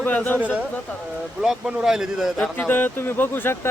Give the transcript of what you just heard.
जाऊ शकता. ब्लॉक बनवून राहिले तिथं. तर तिथं तुम्ही बघू शकता.